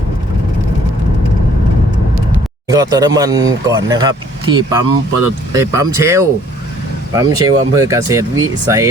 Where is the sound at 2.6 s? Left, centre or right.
Centre.